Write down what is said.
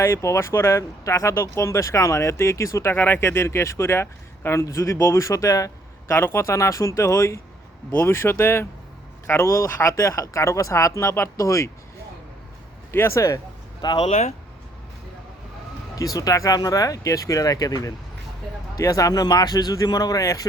এই প্রবাস করেন, টাকা তো কম বেশ কামান, এর থেকে কিছু টাকা রেখে দিন ক্যাশ করিয়া, কারণ যদি ভবিষ্যতে কারো কথা না শুনতে হই, ভবিষ্যতে কারো কাছে হাত না পারতে হই, ঠিক আছে, তাহলে কিছু টাকা আপনারা ক্যাশ করে রেখে দিবেন, ঠিক আছে। আপনার মাসে যদি মনে করেন 100।